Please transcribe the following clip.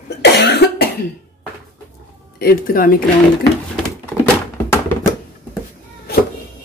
எடுத்து காமிக்கிறேன் உங்களுக்கு.